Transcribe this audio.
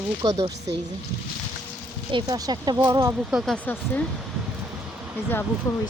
আবুকা ধরছে। এই যে এই পাশে একটা বড় আবুকা গাছ আছে, এই যে আবুকা।